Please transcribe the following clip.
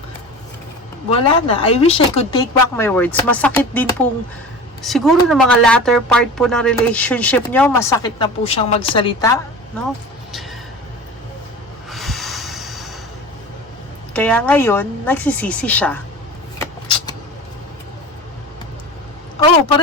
Wala na. I wish I could take back my words. Masakit din pong, siguro ng mga latter part po ng relationship nyo, masakit na po siyang magsalita, no? Kaya ngayon, nagsisisi siya. Oh,